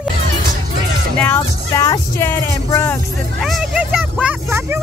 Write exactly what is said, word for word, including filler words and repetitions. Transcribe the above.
Now Bastian and Brooks. Hey, good job. Flap your